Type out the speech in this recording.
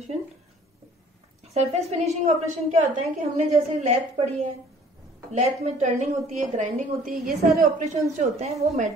Surface finishing operation क्या होता है कि हमने जैसे लेथ पढ़ी है, लेथ में टर्निंग होती है, ग्राइंडिंग होती है, ये सारे ऑपरेशंस जो होते हैं वो।